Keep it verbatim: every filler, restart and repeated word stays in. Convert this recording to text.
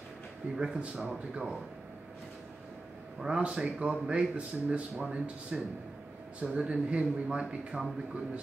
be reconciled to God. For our sake, God made the sinless one into sin, so that in him we might become the goodness.